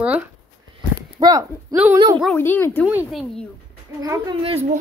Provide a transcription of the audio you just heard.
Bro. Bro, no, bro, we didn't even do anything to you. How come there's water?